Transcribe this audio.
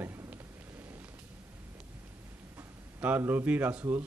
তাঁর নবী রাসূল।